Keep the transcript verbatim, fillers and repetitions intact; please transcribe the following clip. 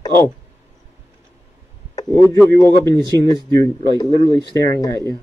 Oh. What would you do if you woke up and you seen this dude, like, literally staring at you?